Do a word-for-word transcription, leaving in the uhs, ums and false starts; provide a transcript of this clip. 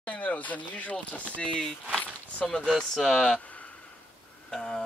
That it was unusual to see some of this uh, uh,